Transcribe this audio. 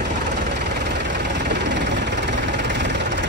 (no speech)